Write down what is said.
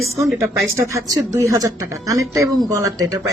Discount এটা প্রাইসটা থাকছে 2000 টাকা। কানেরটা এবং গলারটা এটা।